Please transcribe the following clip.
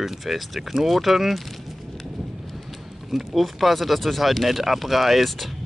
Schön feste Knoten. Und aufpasse, dass das halt nicht abreißt.